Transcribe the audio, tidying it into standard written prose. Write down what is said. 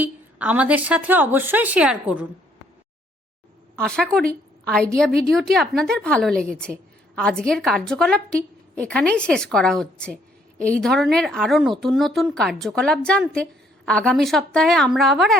আমাদের সাথে অবশ্যই শেয়ার করুন। আশা করি আইডিয়া ভিডিওটি আপনাদের ভালো লেগেছে। আজকের কার্যকলাপটি এখানেই শেষ করা হচ্ছে। এই ধরনের আরও নতুন নতুন কার্যকলাপ জানতে আগামী সপ্তাহে আমরা আবার।